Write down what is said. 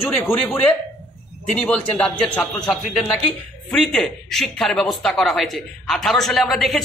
জুড়ে ঘুরে ঘুরে তিনি বলছেন রাজ্যের ছাত্রছাত্রীদের নাকি ফ্রিতে শিক্ষার ব্যবস্থা করা হয়েছে। 18 সালে আমরা দেখেছি।